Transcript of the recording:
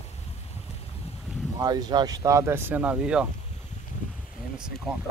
Mas já está descendo ali, ó. Indo se encontrar.